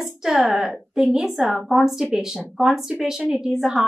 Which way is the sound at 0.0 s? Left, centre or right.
Centre.